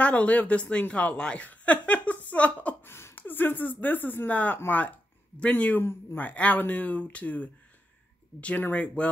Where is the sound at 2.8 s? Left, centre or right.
Left.